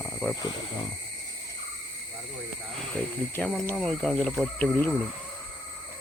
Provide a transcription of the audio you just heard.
കുഴപ്പമില്ല. കൈ പിടിക്കാൻ വന്നാൽ നോക്കാം, ചിലപ്പോൾ ഒറ്റ പിടിയിൽ വിടും.